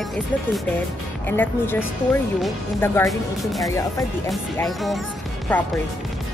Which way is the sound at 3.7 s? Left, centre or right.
Centre.